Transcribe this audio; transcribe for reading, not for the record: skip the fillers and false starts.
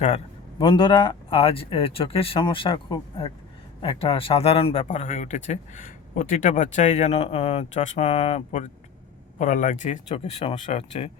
নমস্কার বন্ধুরা, আজ চোখের সমস্যা খুব একটা সাধারণ ব্যাপার হয়ে উঠেছে। প্রতিটা বাচ্চাই যেন চশমা পরা লাগছে, চোখের সমস্যা হচ্ছে।